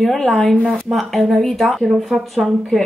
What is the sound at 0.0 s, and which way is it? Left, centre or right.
Speech, centre.